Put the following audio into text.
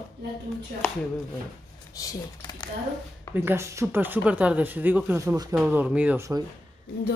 La trucha. Sí, muy bueno. Sí. ¿Y caro? Venga, súper, súper tarde. Si digo que nos hemos quedado dormidos hoy.